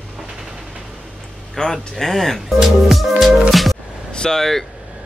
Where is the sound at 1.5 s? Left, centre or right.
Centre.